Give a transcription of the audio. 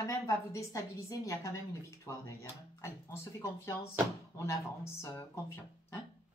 Même va vous déstabiliser, mais il y a quand même une victoire derrière. Allez, on se fait confiance, on avance, confiant. Hein.